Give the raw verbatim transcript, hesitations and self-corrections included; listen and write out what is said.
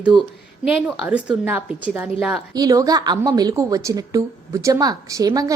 నేను అరుస్తున్నా పిచ్చిదానిలా. ఈలోగా అమ్మ మెలకు వచ్చినట్టు, బుజ్జమ్మ క్షేమంగా.